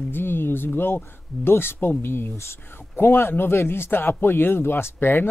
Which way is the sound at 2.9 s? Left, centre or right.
Left.